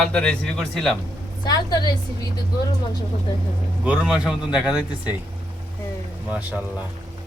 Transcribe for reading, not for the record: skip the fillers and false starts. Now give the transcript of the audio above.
তো রেসিপি করছিলাম। চাল তো রেসিপি, কিন্তু গরুর মাংস কোথায় দেখা যায়? গরুর মাংস মতন দেখা যাইতেছে। হ্যাঁ। মাশাআল্লাহ।